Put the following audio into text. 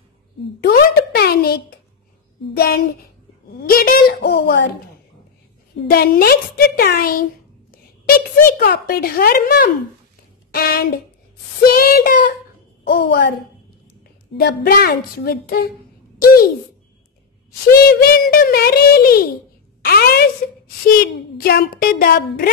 Don't panic, then giggle over. The next time, Pixie copied her mum and sailed over the branch with ease. She winked merrily as she jumped the branch.